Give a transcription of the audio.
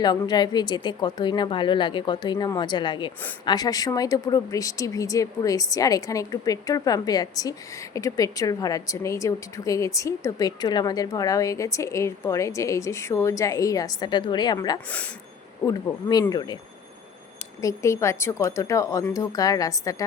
Long ড্রাইভে যেতে কতই না ভালো লাগে, কতই না মজা লাগে। আসার সময় তো পুরো বৃষ্টি ভিজে পুরো এসছি। আর এখানে একটু পেট্রোল পাম্পে যাচ্ছি একটু পেট্রোল ভরার জন্য। এই যে উঠে ঢুকে গেছি, তো পেট্রোল আমাদের ভরা হয়ে গেছে। এরপরে যে এই যে সোজা এই রাস্তাটা ধরে আমরা উঠবো মেন রোডে। দেখতেই পাচ্ছ কতটা অন্ধকার রাস্তাটা।